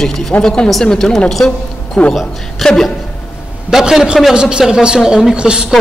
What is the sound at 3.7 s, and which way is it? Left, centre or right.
A woman's voice, centre.